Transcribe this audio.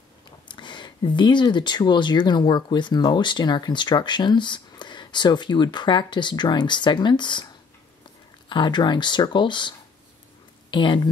These are the tools you're going to work with most in our constructions. So if you would practice drawing segments, drawing circles, and